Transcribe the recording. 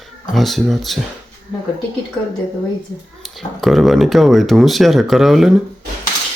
હાચી વાત છે. નકર ટિકિટ કરી દે તો વહી જાય. કરવાની ક્યાં હોય તો હોશિયાર હે, કરાવ લે ને.